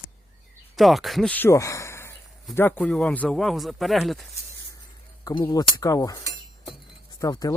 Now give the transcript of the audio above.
Так, ну що, дякую вам за увагу, за перегляд. Кому було цікаво, ставте.